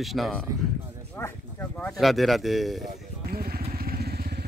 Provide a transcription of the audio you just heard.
Krishna, Radhe Radhe.